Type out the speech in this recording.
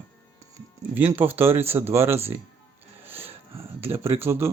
Він повторюється два рази. Для прикладу,